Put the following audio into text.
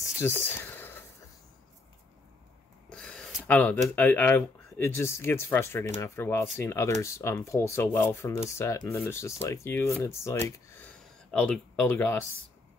It's just, I don't know. It just gets frustrating after a while seeing others pull so well from this set, and then it's just like you, and it's like Eldegoss.